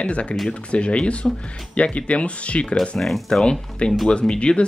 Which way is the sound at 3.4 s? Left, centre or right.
Left.